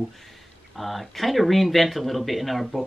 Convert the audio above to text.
kind of reinvent a little bit in our book.